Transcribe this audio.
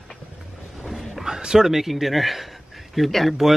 Sort of making dinner. You're boiling.